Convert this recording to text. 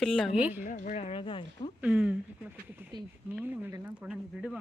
Fill ஆகி அவ்வளோ அழகாக இருக்கும். இதுக்குள்ள குட்டி குட்டி மீனுங்களெல்லாம் கொண்டாந்து விடுவாங்க.